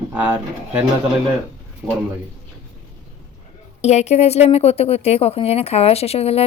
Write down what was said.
আর fan না চালাইলে গরম লাগে। ইয়ার্কি ফাজলামি করতে করতে কখন যেন খাওয়া শেষ হয়ে গেল।